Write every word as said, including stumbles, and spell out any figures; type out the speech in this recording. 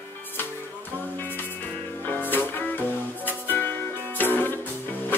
(no speech)